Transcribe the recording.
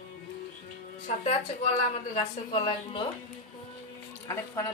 সাথে আছে কলা, আমাদের গাছের কলাগুলো। আরেক ফানা।